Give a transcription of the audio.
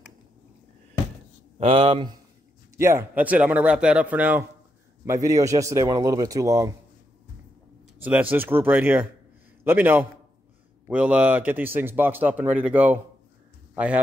Yeah, that's it. I'm going to wrap that up for now. My videos yesterday went a little bit too long. So that's this group right here. Let me know. We'll get these things boxed up and ready to go. I have